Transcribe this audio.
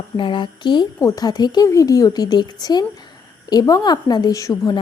আপনারা কে কোথা থেকে ভিডিওটি দেখছেন এবং আপনাদের শুভ।